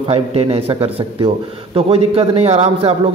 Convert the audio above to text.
5 10 ऐसा कर सकते हो, तो कोई दिक्कत नहीं, आराम से आप लोग।